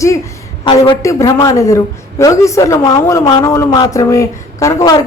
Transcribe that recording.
అది వట్టి భ్రమ అనెదరు. యోగీశ్వరులు మామూలు మానవులు మాత్రమే కనుక వారికి.